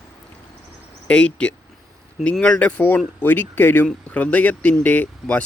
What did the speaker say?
8. നിങ്ങളുടെ ഫോൺ ഒരിക്കലും ഹൃദയത്തിന്റെ.